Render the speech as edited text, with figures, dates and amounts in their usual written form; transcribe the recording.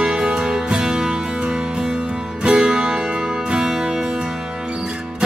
(no speech)